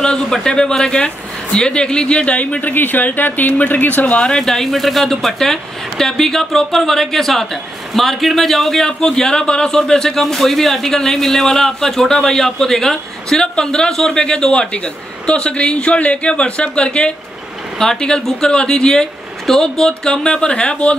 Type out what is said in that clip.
Plus दुपट्टे पे work है। ये देख लीजिए, 2.5 मीटर की शर्ट है, 3 मीटर की सलवार है, 2.5 मीटर का दुपट्टा है, टैबी का प्रॉपर वर्क के साथ है। मार्केट में जाओगे आपको 1100-1200 रुपए से कम कोई भी आर्टिकल नहीं मिलने वाला। आपका छोटा भाई आपको देगा सिर्फ 1500 रुपए के दो आर्टिकल। तो स्क्रीनशॉट लेके व्हाट्सएप करके आर्टिकल बुक करवा दीजिए। स्टॉक बहुत कम है पर है बहुत।